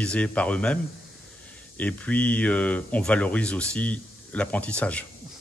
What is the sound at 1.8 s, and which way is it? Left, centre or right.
A man's voice, centre.